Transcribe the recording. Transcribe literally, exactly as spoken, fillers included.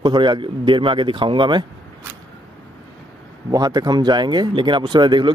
थोड़ी देर में आगे दिखाऊंगा मैं, वहाँ तक हम जाएंगे, लेकिन आप उससे पहले देख लो।